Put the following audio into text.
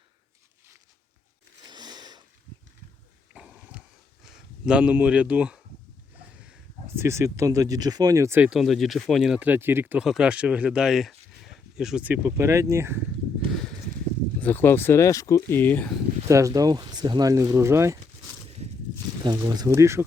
В даному ряду ці всі тондо діджифонів. Цей тондо діджифоні на третій рік трохи краще виглядає, ніж оці попередні. Заклав сережку і теж дав сигнальний врожай. Так, ось горішок.